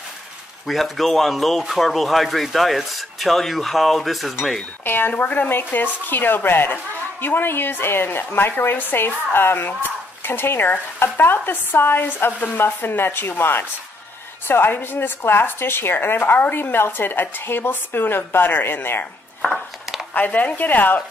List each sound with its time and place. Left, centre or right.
0.7 s speech: centre
4.8 s speech: left
20.2 s speech: left